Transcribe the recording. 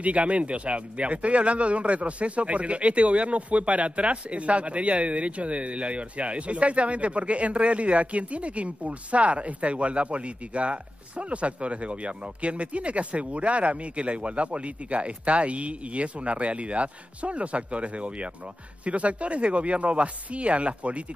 Políticamente, o sea, digamos. Estoy hablando de un retroceso porque este gobierno fue para atrás en la materia de derechos de la diversidad. Eso exactamente, porque en realidad quien tiene que impulsar esta igualdad política son los actores de gobierno. Quien me tiene que asegurar a mí que la igualdad política está ahí y es una realidad son los actores de gobierno. Si los actores de gobierno vacían las políticas